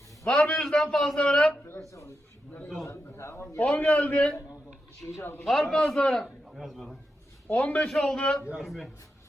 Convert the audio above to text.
Var mı 100'den fazla veren? 10 geldi. Var fazla veren. 15 oldu.